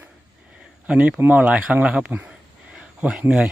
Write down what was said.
อันนี้ผมมาหลายครั้งแล้วครับผม โอ้ยเหนื่อย